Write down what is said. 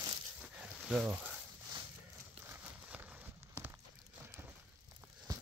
Let's go.